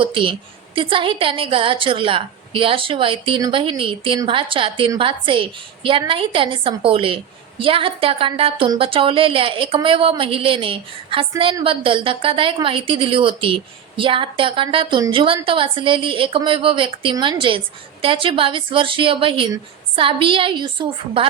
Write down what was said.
होती. तिचाही त्याने गळा चिरला. याशिवाय तीन बहिणी, तीन भाच्या, तीन भाचे यांनाही त्याने संपवले. या हत्याकांडातून बचावलेल्या एकमेव महिलेने हसनैनबद्दल धक्कादायक माहिती दिली होती. या हत्याकांडातून जिवंत वाचलेली एकमेव व्यक्ती म्हणजेच त्याची 22 वर्षीय बहीण साबिया युसुफ.